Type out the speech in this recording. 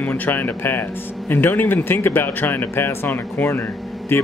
When trying to pass. And don't even think about trying to pass on a corner. The